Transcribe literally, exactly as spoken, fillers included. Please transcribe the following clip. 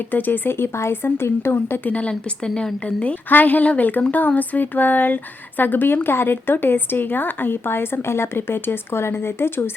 తో చేసే ఈ పాయసం తింటూ ఉంటే తినాలనిపిస్తూనే ఉంటుంది. Hi, hello, welcome to our sweet world. సగ్గుబియ్యం క్యారెట్తో టేస్టీగా ఈ పాయసం ఎలా ప్రిపేర్ చేసుకోవాలనేది అయితే చూసి.